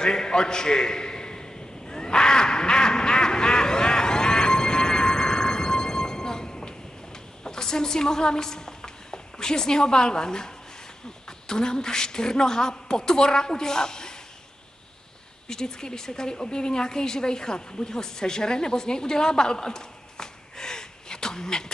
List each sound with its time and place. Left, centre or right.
0.0 s a sound: left
7.4 s a woman's voice: left
15.4 s a woman's voice: left